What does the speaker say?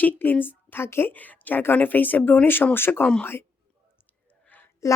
Cleanse থাকে, যার কারণে ফেসে ব্রণের সমস্যা কম হয়।